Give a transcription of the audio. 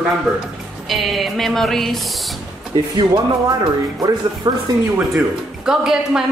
Remember? Memories. If you won the lottery, what is the first thing you would do? Go get my